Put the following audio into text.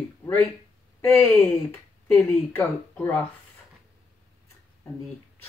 Great Big Billy Goat Gruff and the